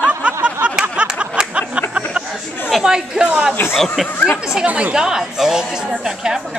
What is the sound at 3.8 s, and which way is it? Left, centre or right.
Speech, centre.